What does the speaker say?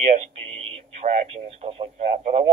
ESB tracking and stuff like that. But I